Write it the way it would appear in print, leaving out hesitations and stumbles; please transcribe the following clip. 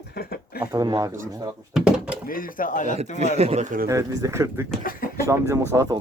Atalım abi içine. Neydi bir tane Alaaddin vardı. O da kırıldı. Evet, biz de kırdık. Şu an bize musallat oldu.